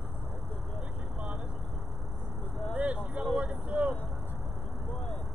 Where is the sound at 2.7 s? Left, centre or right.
Right.